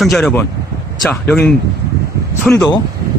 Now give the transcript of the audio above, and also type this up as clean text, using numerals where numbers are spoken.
시청자 여러분, 자, 여긴 선유도.